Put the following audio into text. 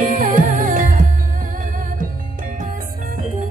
Mas.